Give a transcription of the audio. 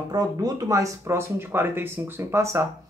Um produto mais próximo de 45 sem passar.